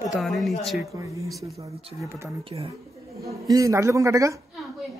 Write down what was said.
पता नहीं नीचे को यही से सारी चीजें पता नहीं क्या है। ये नारियल कौन काटेगा?